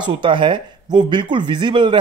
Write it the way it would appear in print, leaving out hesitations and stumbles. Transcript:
होता है वो बिल्कुल विजिबल।